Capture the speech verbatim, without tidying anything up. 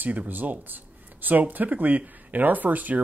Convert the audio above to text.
See the results. So typically in our first year,